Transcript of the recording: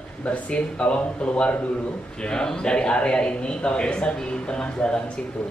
Bersin, tolong keluar dulu dari area ini, kalau bisa di tengah jalan situ.